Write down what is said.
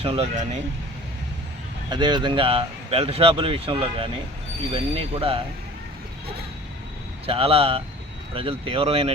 విషయంలో కానీ, అదేవిధంగా బెల్ట్ షాపుల విషయంలో కానీ, ఇవన్నీ కూడా చాలా ప్రజలు తీవ్రమైన.